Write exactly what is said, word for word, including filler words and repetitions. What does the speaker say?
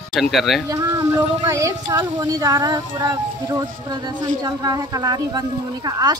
कर रहे हैं। यहाँ हम लोगों का एक साल होने जा रहा है, पूरा विरोध प्रदर्शन चल रहा है कलारी बंद होने का। आज।